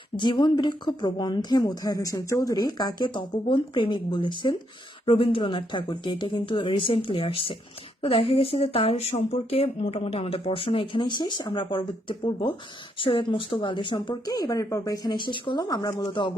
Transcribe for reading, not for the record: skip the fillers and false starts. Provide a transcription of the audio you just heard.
জীবন বৃক্ষ প্রবন্ধে মোতাহের হোসেন চৌধুরী কাকে তপোবন প্রেমিক বলেছেন? রবীন্দ্রনাথ ঠাকুরকে। এটা কিন্তু রিসেন্টলি আসছে। তো দেখা গেছে যে তার সম্পর্কে মোটামুটি আমাদের পড়াশোনা এখানেই শেষ। আমরা পরবর্তীতে পড়বো সৈয়দ মোস্তফা আলী সম্পর্কে। এবারের পর্ব এখানে শেষ করলাম। আমরা মূলত।